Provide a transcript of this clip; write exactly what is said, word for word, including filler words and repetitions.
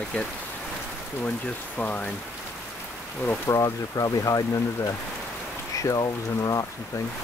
Like it's doing just fine. Little frogs are probably hiding under the shelves and rocks and things.